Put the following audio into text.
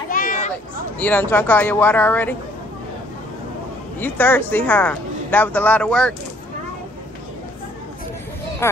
Yeah. Alex, you done drunk all your water already? You thirsty, huh? That was a lot of work. All